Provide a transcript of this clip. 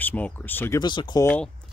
Smokers. So give us a call.